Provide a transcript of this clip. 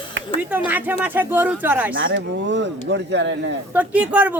তুই তো মাঠে মাঠে গরু চড়াইস। না রে ভুল, গরু চড়াই না। তো কি করব?